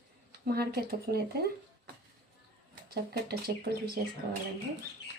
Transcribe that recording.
మామిడికాయ తొక్కునైతే చక్కటి చెక్కులు తీసేసుకోవాలండి.